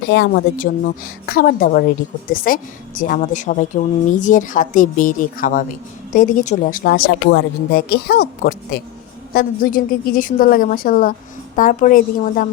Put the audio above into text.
ভাইয়া আমাদের জন্য খাবার দাবার রেডি করতেছে, যে আমাদের সবাইকে উনি নিজের হাতে বেড়ে খাওয়াবে। তো এদিকে চলে আসলো আশাপু আরভিন ভাইয়াকে হেল্প করতে। তাদের দুইজনকে কি যে সুন্দর লাগে মাশাআল্লাহ। তারপরে এদিকে মধ্যে।